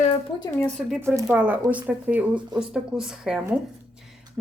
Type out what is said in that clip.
Потім я собі придбала ось таку схему.